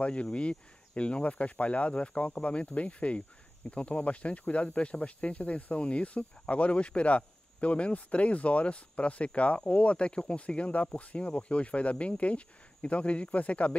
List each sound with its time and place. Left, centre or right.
0.0 s speech: left